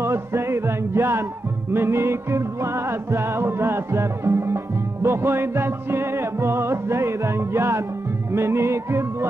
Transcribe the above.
سەیرەنگیان منی کردووە سەوداسەر، بۆ خۆی دەچێ بۆ سەیرەنگیان منی کردووە.